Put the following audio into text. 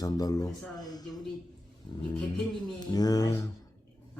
전달로. 그래서 이제 우리 대표님이 예.